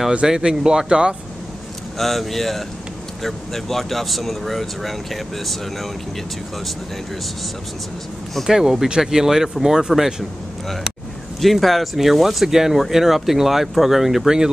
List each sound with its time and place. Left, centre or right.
0.3 s speech: centre
2.0 s speech: centre
8.5 s speech: centre
11.4 s speech: centre